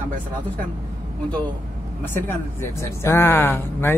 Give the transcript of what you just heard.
Sampai 100 kan untuk mesin kan bisa dijamin. Nah,